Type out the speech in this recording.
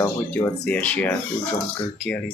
Huab cua txias siav kuj zoo kawg kiag li.